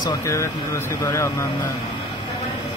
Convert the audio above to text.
Saker, jag vet inte var jag ska börja, men.